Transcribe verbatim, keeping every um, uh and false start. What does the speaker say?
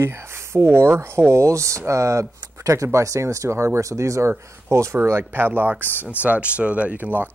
Four holes uh, protected by stainless steel hardware. So these are holes for like padlocks and such, so that you can lock